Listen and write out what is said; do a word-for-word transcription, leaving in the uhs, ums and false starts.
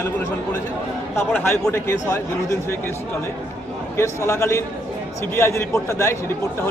Manipulation করেছে। তারপরে হাইকোর্টে কেস হয়, দীর্ঘদিন সে কেস চলে। কেস চলাকালীন সিবিআই যে রিপোর্টটা দেয়, সেই রিপোর্টটা।